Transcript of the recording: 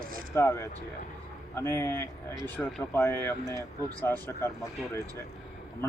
ભોગતા આવ્યા છીએ અને ઈશ્વર કૃપાએ અમને ખૂબ સાથ સહકાર મળતો રહે છે. હમણાં.